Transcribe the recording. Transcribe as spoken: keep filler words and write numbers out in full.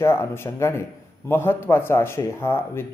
अनुषंगाने महत्त्वाचा आशय हा.